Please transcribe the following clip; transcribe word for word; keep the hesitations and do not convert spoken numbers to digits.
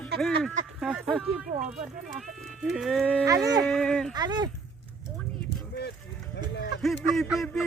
ขี้ผัวเพิ่นนั่นล่ะ อาลี อาลี บีบีบี.